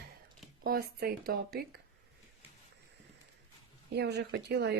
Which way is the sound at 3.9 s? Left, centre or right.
Right.